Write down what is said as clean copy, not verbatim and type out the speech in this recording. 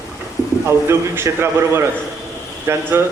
औद्योगिक क्षेत्राबरोबरच ज्यांचं.